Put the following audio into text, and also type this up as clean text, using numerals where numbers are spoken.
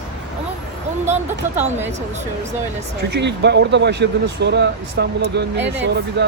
Ama ondan da tat almaya çalışıyoruz, öyle söyleyeyim. Çünkü ilk orada başladınız, sonra İstanbul'a döndünüz, Evet. sonra bir daha.